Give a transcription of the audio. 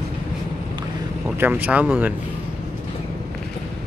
160.000.